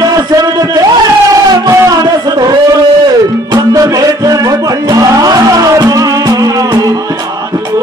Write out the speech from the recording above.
शब्द के मानस धोरे मत भेज भंडारी।